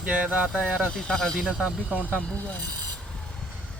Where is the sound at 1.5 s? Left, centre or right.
Centre.